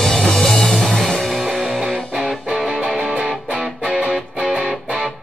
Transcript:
(no speech)